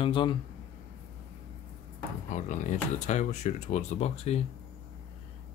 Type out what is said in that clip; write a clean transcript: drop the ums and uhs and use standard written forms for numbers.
Turns on. Hold it on the edge of the table, shoot it towards the box here.